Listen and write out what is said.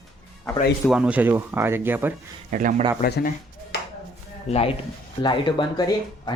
આપણે અહીં સુવાનું છે જો આ જગ્યા પર. એટલે હમણાં આપણે છે ને લાઇટ બંધ કરીએ.